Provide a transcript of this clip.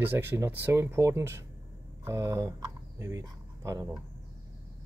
It's actually not so important. Maybe, I don't know.